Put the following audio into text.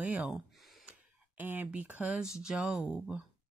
well. And because Job